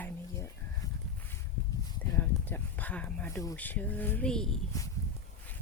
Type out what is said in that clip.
ไม่เยอะ แต่เราจะพามาดูเชอรี่